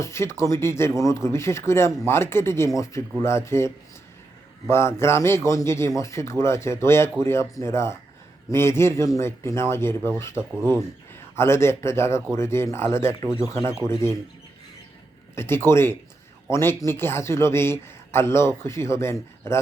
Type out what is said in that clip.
মসজিদ কমিটিদের অনুরোধ করি, বিশেষ করে মার্কেটে যে মসজিদগুলো আছে বা গ্রামে গঞ্জে যে মসজিদগুলো আছে, দয়া করে আপনারা মেয়েদের জন্য একটি নামাজের ব্যবস্থা করুন। আলাদা একটা জায়গা করে দিন, আলাদা একটা উজুখানা করে দিন। এতে করে অনেক নেকি হাসিল হবে, আল্লাহ খুশি হবেন।